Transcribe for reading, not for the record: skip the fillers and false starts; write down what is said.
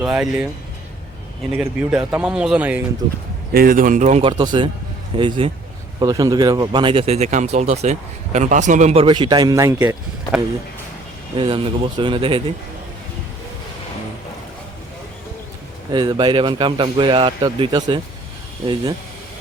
আইলে এনেকার ভিউটা তামাম মজা লাগে কিন্তু। এই যে দেখুন রং করতেছে, এই যে কত সুন্দর করে বানাইতেছে, এই যে কাম চলতেছে, কারণ 5 নভেম্বর বেশি টাইম নাই কে। এই যে আপনাকে বস্তু কিনে দেখাই দিই। এই যে বাইরে আবার কাম টাম করে আটটা দুইটাছে। এই যে।